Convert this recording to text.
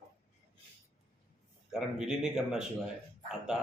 कारण विलिनीकरणाशिवाय आता.